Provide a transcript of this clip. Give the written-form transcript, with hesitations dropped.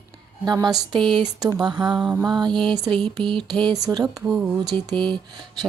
నమస్తేస్తు మహామాయే శ్రీపీఠే సురపూజితే.